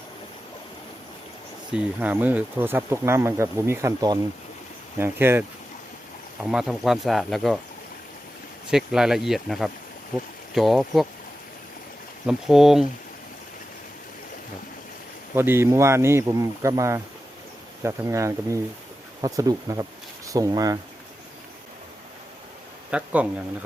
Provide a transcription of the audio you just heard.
4-5 มื้อโทรศัพท์ตกน้ำมันก็บ่มีขั้นตอน อย่างแค่ เอามาทำความสะอาดแล้วก็ เช็ครายละเอียดนะครับ พวกจอพวก ลำโพง ครับ พอดีเมื่อวานนี้ผมก็มา จากทำงานก็มีพัสดุนะครับ ส่งมา จักกล่องอย่างนะครั